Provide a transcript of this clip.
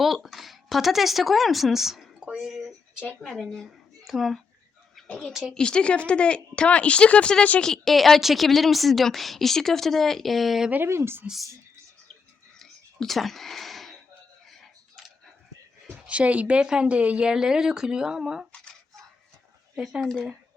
Bol patates de koyar mısınız? Koyuyor. Çekme beni. Tamam. Ege, çek. İçli köfte de tamam, içli köfte de çekebilir misiniz diyorum. İçli köfte de verebilir misiniz? Lütfen. Şey, beyefendi, yerlere dökülüyor ama. Beyefendi.